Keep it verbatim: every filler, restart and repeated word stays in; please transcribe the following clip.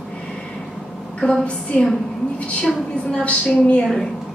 К вам всем, ни в чем не знавшей меры.